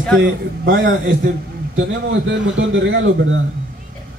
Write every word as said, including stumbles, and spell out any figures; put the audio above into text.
Este, vaya, este, tenemos este montón de regalos, ¿verdad?